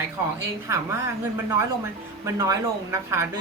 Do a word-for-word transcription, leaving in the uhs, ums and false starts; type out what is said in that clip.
ของเองถามว่าเงินมันน้อยลงไหมมันน้อยลงนะคะด้วย